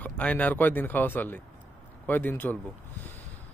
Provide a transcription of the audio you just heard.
আইন আর কয়দিন খাওয়া চলে, কয়দিন চলবো?